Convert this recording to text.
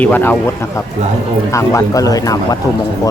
ที่วัดอาวุธนะครับ ทางวัดก็เลยนำวัตถุมงคล